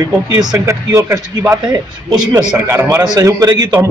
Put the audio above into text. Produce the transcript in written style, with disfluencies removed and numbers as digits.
की इस संकट की और कष्ट की बात है, उसमें सरकार हमारा सहयोग करेगी तो हम।